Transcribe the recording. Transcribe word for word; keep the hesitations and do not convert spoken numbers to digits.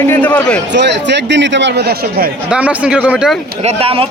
নিতে পারবে? চেক দিয়ে নিতে পারবে দর্শক ভাই। দাম রাখছেন কিরকম এটার? এটার দাম।